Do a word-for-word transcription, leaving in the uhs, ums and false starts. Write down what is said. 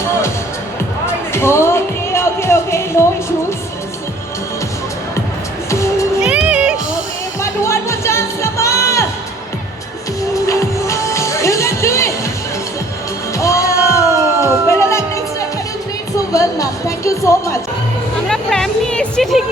Okay, okay, okay, no issues. Okay, but one more chance, come on. You can do it. Oh, better luck next time, but you played so well, ma'am. Thank you so much. আমরা pram নিয়ে এসেছি ঠিকই।